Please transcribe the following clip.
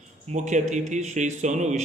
मुख्य अतिथि श्री सोनू।